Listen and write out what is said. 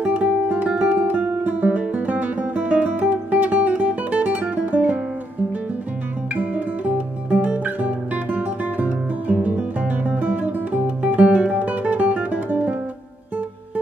(no speech)